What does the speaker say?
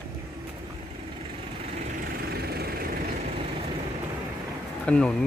ขนุน